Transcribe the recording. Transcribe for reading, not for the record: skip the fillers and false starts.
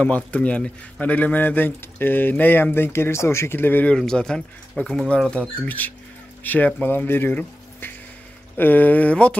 Attım yani. Hani elime ne yem denk gelirse o şekilde veriyorum zaten. Bakın bunlara da attım, hiç şey yapmadan veriyorum. Vato.